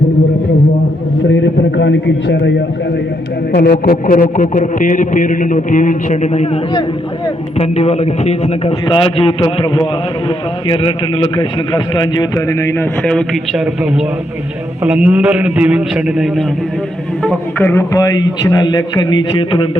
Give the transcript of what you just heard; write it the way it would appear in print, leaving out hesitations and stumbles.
ప్రభువా, ప్రేరేపణ కానుక ఇచ్చారయ్యా. వాళ్ళు ఒక్కొక్కరు ఒక్కొక్కరు పేరు పేరుని నువ్వు దీవించండి నైనా. తండ్రి, వాళ్ళకి చేసిన కష్టా జీవితం ప్రభువా, ఎర్రటెండలో కాసిన కష్టా జీవితాన్ని నైనా సేవకి ఇచ్చారు ప్రభువా. వాళ్ళందరిని దీవించండి నైనా. ఒక్క రూపాయి ఇచ్చిన లెక్క నీ చేతులు.